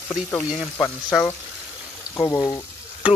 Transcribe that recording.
Frito, bien empanizado, como.